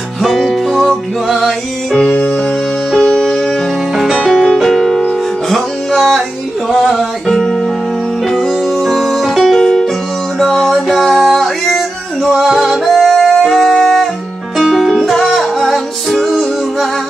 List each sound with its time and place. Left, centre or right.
0.2 s music: centre
2.0 s music: left
2.9 s music: centre
3.2 s music: centre
3.9 s music: centre
14.6 s music: centre
14.9 s music: centre